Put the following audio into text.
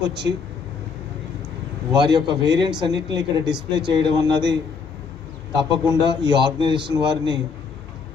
వచ్చి వారి యొక్క వేరియంట్స్ అన్నింటిని ఇక్కడ డిస్ప్లే చేయడం అన్నది తప్పకుండా ఈ ఆర్గనైజేషన్ వారిని.